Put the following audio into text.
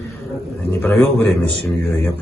Не провел время с семьей, я.